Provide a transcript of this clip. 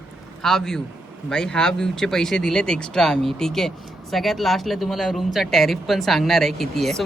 हा व्ह्यू भाई, हा व्ह्यूचे पैसे दिलेत एक्स्ट्रा आम्ही, ठीक आहे. सगळ्यात लास्टला तुम्हाला रूमचा टॅरिफ पण सांगणार आहे किती आहे. सो.